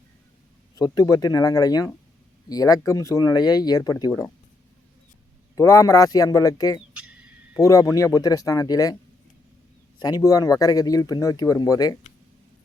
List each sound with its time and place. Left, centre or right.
0.8 s speech: centre
5.5 s speech: centre
10.0 s speech: centre